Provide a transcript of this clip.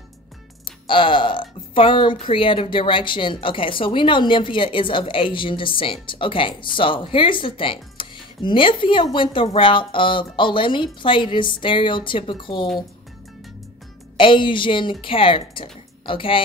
Firm creative direction. Okay, so we know Nymphia is of Asian descent. Okay, so here's the thing. Nymphia went the route of, oh, let me play this stereotypical Asian character, okay?